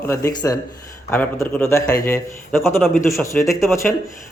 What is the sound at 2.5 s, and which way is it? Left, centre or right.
Speech, centre.